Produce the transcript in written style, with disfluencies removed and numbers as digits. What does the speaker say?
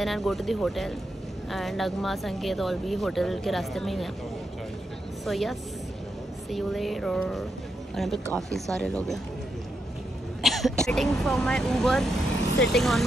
Then I go to the hotel and Nagma, Sanket all भी hotel के रास्ते में ही है। So yes, see you later. और यहाँ पे काफ़ी सारे लोग हैं। Waiting for my Uber, sitting on.